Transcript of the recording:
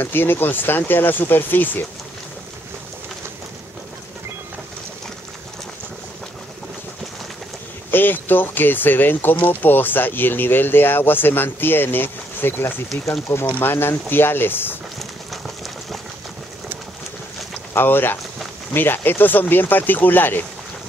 Mantiene constante a la superficie. Estos que se ven como poza y el nivel de agua se mantiene, se clasifican como manantiales. Ahora, mira, estos son bien particulares.